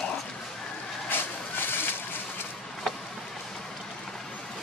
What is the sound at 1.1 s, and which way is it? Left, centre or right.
Vehicle, left.